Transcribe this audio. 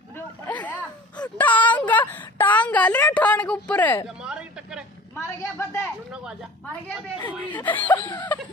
टांग टांग घाल रे ठाण के ऊपर। मार गया बदे, मार गया बेसुरी।